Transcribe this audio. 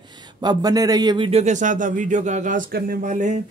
आप बने रहिए वीडियो के साथ। आप वीडियो का आगाज़ करने वाले हैं।